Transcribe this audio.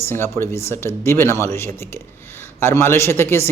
সিঙ্গাপুরে ভিসাটা দিবে না মালয়েশিয়া থেকে। আর মালয়েশিয়া থেকে।